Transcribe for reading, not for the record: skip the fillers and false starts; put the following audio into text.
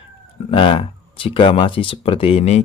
Nah, jika masih seperti ini,